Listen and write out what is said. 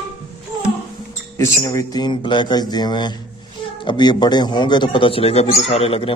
इसने भी 3 black eyes दिए हुए हैं। अभी ये बड़े होंगे तो पता चलेगा, अभी तो सारे लग रहे हैं।